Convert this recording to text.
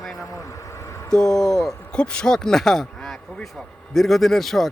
তো খুব শখ না? হ্যাঁ, খুবই শখ, দীর্ঘদিনের শখ।